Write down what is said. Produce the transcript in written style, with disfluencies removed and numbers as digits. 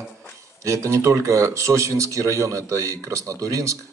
И это не только Сосьвинский район, это и Краснотуринск.